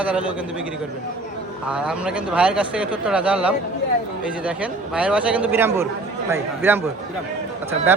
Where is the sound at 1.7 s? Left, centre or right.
Centre.